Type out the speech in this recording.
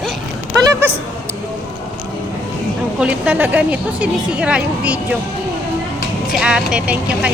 Eh, palabas. Ang kulit talaga nito, sinisira yung video ko. Si ate, thank you kay